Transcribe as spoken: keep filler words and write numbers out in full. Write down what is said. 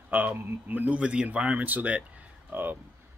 Um, maneuver the environment so that um,